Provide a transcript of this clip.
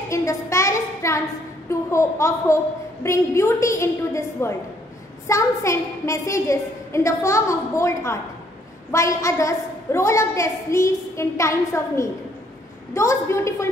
In the sparest trance of hope, bring beauty into this world. Some send messages in the form of bold art, while others roll up their sleeves in times of need. Those beautiful